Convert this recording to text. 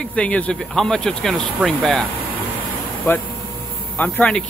Big thing is how much it's going to spring back. But I'm trying to